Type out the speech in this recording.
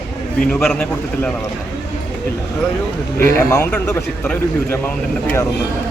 ബിനു പറഞ്ഞ കൊടുത്തിട്ടില്ല എന്നാ പറഞ്ഞത്. ഇല്ല, എമൗണ്ട് ഉണ്ട്, പക്ഷെ ഇത്ര ഒരു ഹ്യൂജ് എമൗണ്ടിന്റെ PR ഒന്നുമില്ല.